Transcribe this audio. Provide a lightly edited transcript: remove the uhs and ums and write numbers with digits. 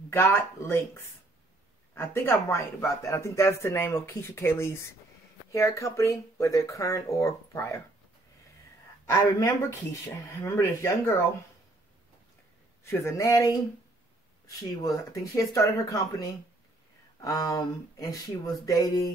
Got Links. I think I'm right about that. I think that's the name of Keisha Kaylee's hair company, whether current or prior. I remember Keisha. I remember this young girl. She was a nanny. She was, I think she had started her company. And she was dating.